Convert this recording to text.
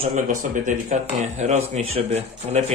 Możemy go sobie delikatnie rozgnieść, żeby lepiej